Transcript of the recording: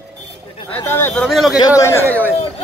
Ahí está, pero mira lo que quiero ellos.